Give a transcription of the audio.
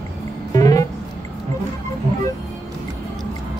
(no speech)